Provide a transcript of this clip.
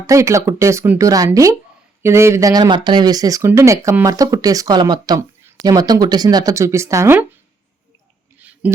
ఇట్లా కుట్టేసుకుంటూ రండి. ఇదే విధంగా మడతనే వేసేసుకుంటూ నెక్క మడత కుట్టేసుకోవాలి మొత్తం. నేను మొత్తం కుట్టేసిన తర్వాత చూపిస్తాను.